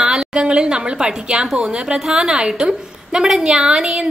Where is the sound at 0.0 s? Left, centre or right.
Centre.